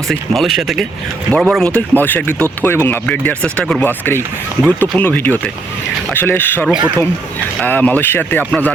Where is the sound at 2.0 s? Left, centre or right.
Left.